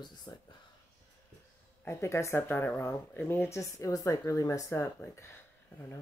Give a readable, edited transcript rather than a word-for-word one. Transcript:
Was just like, I think I slept on it wrong. I mean, it was like really messed up. Like, I don't know.